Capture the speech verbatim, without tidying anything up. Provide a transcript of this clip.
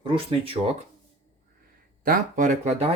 Рушничок та перекладаю.